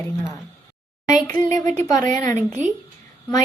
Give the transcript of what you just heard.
കാര്യങ്ങളാണ്. മൈക്കിളിനെ പറ്റി പറയാനാണെങ്കിൽ.